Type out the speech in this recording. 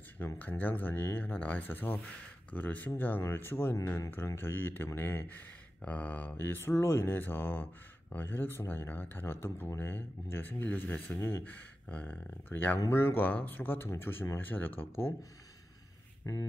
지금 간장선이 하나 나와 있어서 그거를 심장을 치고 있는 그런 격이기 때문에 이 술로 인해서 혈액순환이나 다른 어떤 부분에 문제가 생길 여지가 있으니 그 약물과 술 같은 건 조심을 하셔야 될 것 같고.